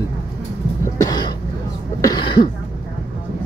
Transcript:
(no speech)